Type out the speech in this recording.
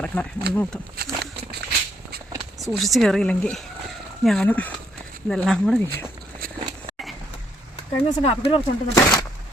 കിടക്കണേ മണ്ണ് മൊത്തം. സൂക്ഷിച്ച് കയറിയില്ലെങ്കിൽ ഞാനും ഇതെല്ലാം കൂടെ വീഴും. കഴിഞ്ഞ ദിവസം കാപ്പിക്കുരു പറിച്ചോണ്ടിരുന്നപ്പോൾ.